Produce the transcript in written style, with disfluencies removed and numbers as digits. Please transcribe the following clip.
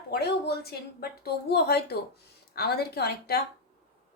পরেও বলছেন, বাট তবুও হয়তো আমাদেরকে অনেকটা।